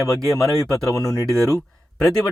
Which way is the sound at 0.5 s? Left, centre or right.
Left.